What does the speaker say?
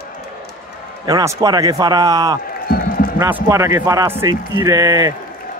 È una squadra che farà sentire.